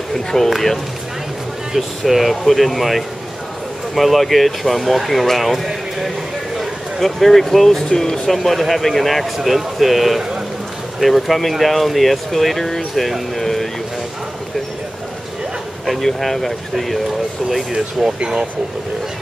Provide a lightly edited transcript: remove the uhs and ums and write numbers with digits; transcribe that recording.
Control yet. Just put in my luggage, so I'm walking around. Got very close to someone having an accident. They were coming down the escalators, and you have actually it's a lady that's walking off over there.